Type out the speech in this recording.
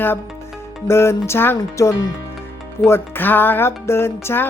ครับ เดินช่างจน ปวดขาครับเดินช่าง